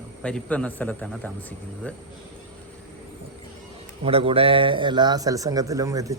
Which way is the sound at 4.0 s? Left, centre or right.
Centre.